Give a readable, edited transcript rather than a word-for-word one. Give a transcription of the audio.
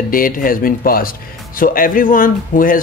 Date has been passed. So everyone who has